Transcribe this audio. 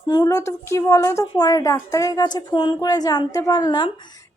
মূলত কী বলো তো, পরে ডাক্তারের কাছে ফোন করে জানতে পারলাম।